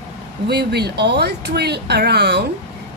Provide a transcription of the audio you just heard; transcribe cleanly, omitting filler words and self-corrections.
We will all twirl around.